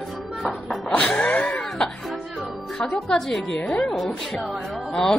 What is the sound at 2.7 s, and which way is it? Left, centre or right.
A woman's voice, centre.